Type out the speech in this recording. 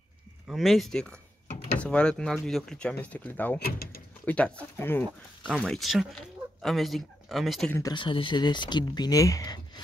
Amestec. O să vă arăt în alt videoclip ce amestec le dau. Uitați, nu, cam aici. Amestec dintre asta de se deschid bine.